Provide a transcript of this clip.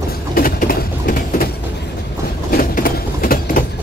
(no speech)